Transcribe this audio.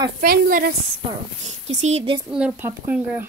Our friend let us borrow. You see this little popcorn girl?